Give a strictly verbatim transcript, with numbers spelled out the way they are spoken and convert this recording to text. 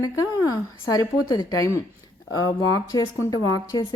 కనుక సరిపోతుంది time. Walk చేసుకుంటూ వాక్ చేసే.